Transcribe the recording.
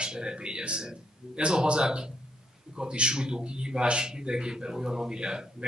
Eredményezhet. Ez a hazánkat is sújtó kihívás mindenképpen olyan, amire